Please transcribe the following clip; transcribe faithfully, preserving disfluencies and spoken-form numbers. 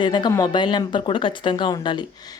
అదేవిధంగా mobile number కూడా ఖచ్చితంగా ఉండాలి.